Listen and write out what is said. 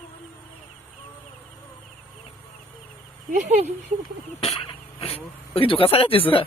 ওই জোকা সাজাচ্ছিস না?